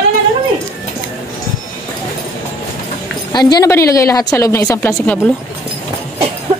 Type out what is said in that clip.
Andyan na ba nilagay lahat sa loob ng isang plastic na bulo?